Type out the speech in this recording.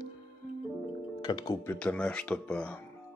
Kad kupite nešto pa.